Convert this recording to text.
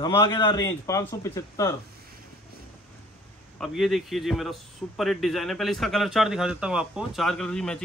धमाकेदार रेंज 575। अब ये देखिए जी मेरा super hit design है। पहले इसका कलर चार्ट दिखा देता हूँ आपको। चार कलर की मैचिंग।